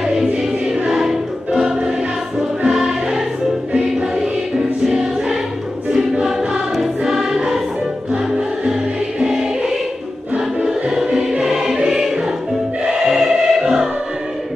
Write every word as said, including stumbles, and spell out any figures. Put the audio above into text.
They did did right. Four for the gospel riders, three for the Hebrew children, two for Paul and Silas, one for the little bitty baby, one for the little bitty baby, the baby boy.